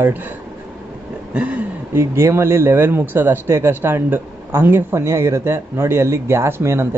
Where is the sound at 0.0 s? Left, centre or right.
Right.